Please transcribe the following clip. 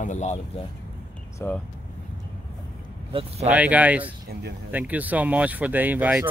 A lot of that. So that's All right, guys. Indian Head. Thank you so much for the invite.